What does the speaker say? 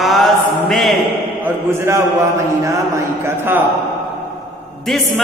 May, और गुजरा हुआ महीना मई का था। This